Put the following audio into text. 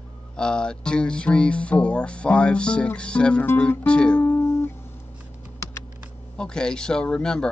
2, 3, 4, 5, 6, 7 root 2. Okay, so remember,